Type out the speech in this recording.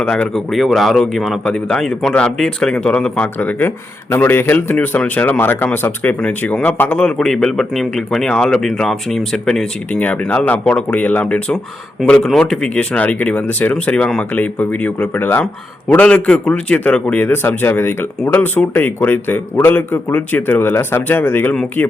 இருக்கக்கூடிய ஒரு ஆரோக்கியமான பதிவு தான். இது போன்ற அப்டேட்ஸ்களை நீங்கள் தொடர்ந்து பார்க்குறதுக்கு நம்மளுடைய ஹெல்த் நியூஸ் தமிழ் சேனலை மறக்காம சப்ஸ்கிரைப் பண்ணி வச்சுக்கோங்க. பக்கத்தில் இருக்கக்கூடிய பெல் பட்டனையும் கிளிக் பண்ணி ஆல் அப்படின்ற ஆப்ஷனையும் செட் பண்ணி வச்சுக்கிட்டீங்க அப்படின்னா நான் போடக்கூடிய எல்லா அப்டேட்ஸும் உங்களுக்கு நோட்டிஃபிகேஷன் அடிக்கடி வந்து சேரும். சரி வாங்க மக்களை, இப்போ வீடியோக்குள்ள போயிடலாம். உடலுக்கு குளிர்ச்சியை தரக்கூடியது சப்ஜா விதைகள். உடல் சூட்டை குறைத்து உடலுக்கு குளிர்ச்சியை தருவதில் சப்ஜா விதைகள் முக்கிய.